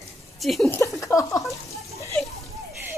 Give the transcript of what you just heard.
চিন্তা কর।